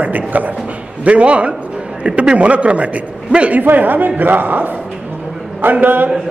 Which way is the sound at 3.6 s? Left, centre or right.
Right.